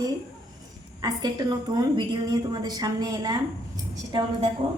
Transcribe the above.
আজকে একটা নতুন ভিডিও নিয়ে তোমাদের সামনে এলাম। সেটা হলো দেখো,